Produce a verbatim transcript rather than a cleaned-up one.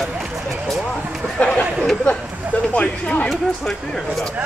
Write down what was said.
Well, you, you, you this right there.